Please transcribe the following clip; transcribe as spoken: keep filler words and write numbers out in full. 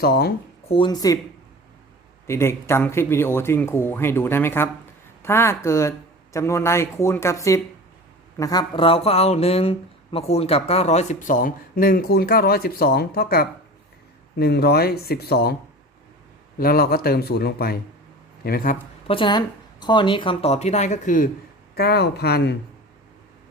สอง คูณ สิบ เด็กๆจำคลิปวิดีโอที่คุณครูให้ดูได้ไหมครับ ถ้าเกิดจำนวนใดคูณกับ สิบ นะครับ เราก็เอา หนึ่ง มาคูณกับ เก้าร้อยสิบสอง หนึ่งคูณ เก้าร้อยสิบสอง เท่ากับ หนึ่งร้อยสิบสอง แล้วเราก็เติมศูนย์ลงไป เห็นไหมครับ เพราะฉะนั้นข้อนี้คำตอบที่ได้ก็คือ เก้าพัน